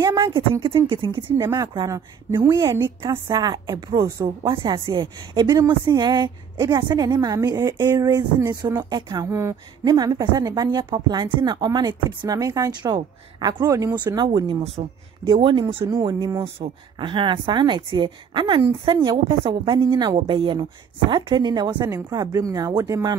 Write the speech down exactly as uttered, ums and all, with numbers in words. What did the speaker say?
Nneɛma nketenkete nketenkete na ɛma akora no ne ho yɛ anika saa a ɛboro so. Wate aseɛ? Ebinom se ɛɛ ebi a sɛdeɛ ne maame ɛrezi ne so no ɛka ho. Ne maame pɛ sɛ ne ba no yɛ popular nti na ɔma ne tips. Ma menka nkyerɛ wo, akora onim so na wɔnim so, deɛ wɔnim so no wɔnim so. Aha, saa na ɛteɛ. Ana sɛnea wopɛ sɛ wo ba no nyina wɔbɛyɛ no, saa training na ɛwɔ sɛ ne nkora abere mu nyinaa wode ma.